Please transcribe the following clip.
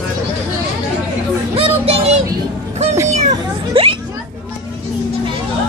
Little thingy, come here.